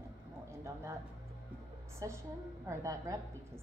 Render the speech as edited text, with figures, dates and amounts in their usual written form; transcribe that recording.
We'll end on that session or that rep because